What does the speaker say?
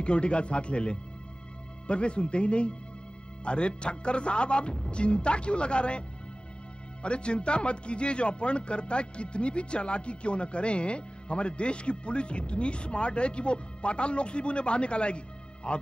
Security guard साथ ले लें, पर वे सुनते ही नहीं। अरे ठक्कर साहब, आप चिंता क्यों लगा रहे हैं? अरे चिंता मत कीजिए, जो अपहरण करता है कितनी भी चालाकी क्यों न करें, हमारे देश की पुलिस इतनी स्मार्ट है कि वो पाताल लोक से भी उन्हें बाहर निकाल आएगी। आप।